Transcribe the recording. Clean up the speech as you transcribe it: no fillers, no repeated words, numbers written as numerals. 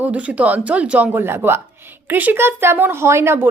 অধ্যুষিত অঞ্চল, জঙ্গল লাগোয়া, কৃষিকাজ তেমন হয় না।